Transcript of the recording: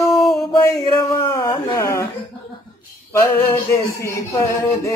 Dubai रवाना, परदेसी।